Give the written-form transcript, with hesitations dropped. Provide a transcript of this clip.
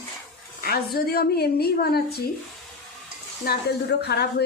আজ যদিও আমি এমনিই বানাচ্ছি, নারকেল দুটো খারাপ হয়ে।